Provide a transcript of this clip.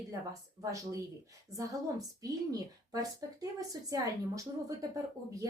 Для вас важливі. Загалом спільні перспективи соціальні, можливо, ви тепер об'єднані.